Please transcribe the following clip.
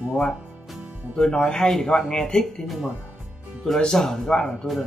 Đúng không ạ? Tôi nói hay thì các bạn nghe thích, thế nhưng mà tôi nói dở thì các bạn bảo tôi là.